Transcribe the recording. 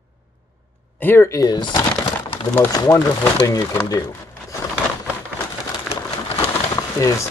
Here is the most wonderful thing you can do. Is